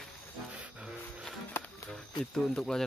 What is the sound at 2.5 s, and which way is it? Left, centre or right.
Speech, centre.